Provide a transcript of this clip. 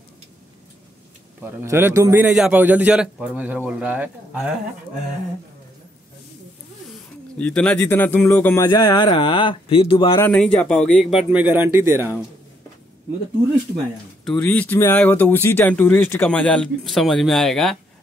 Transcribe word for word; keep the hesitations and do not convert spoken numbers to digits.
चलो तुम भी नहीं जा पाओ, जल्दी चलो। परमेश्वर बोल रहा है। जितना जितना तुम लोगों को मजा आ रहा, फिर दोबारा नहीं जा पाओगे, एक बार मैं गारंटी दे रहा हूँ। मैं तो टूरिस्ट में आया हूँ। टूरिस्ट में आए हो तो उसी टाइम टूरिस्ट का मजा समझ में आएगा।